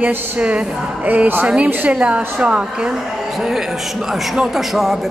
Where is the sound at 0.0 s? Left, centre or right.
Centre.